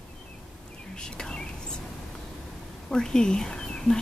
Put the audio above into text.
There she comes. Or he, I'm not